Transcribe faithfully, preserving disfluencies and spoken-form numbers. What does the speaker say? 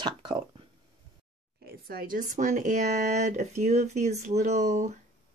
Top coat. Okay, so I just want to add a few of these little